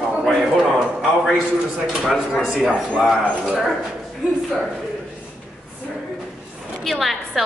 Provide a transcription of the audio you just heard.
Oh, wait, hold on. I'll race you in a second, but I just want to see how fly I look. Sir. Sir. Sir. He likes so.